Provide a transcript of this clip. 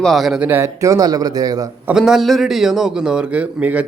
വാഹനത്തിന്റെ ഏറ്റവും നല്ല പ്രത്യേകത. അപ്പം നല്ലൊരു ഡിയോ നോക്കുന്നവർക്ക് മികച്ച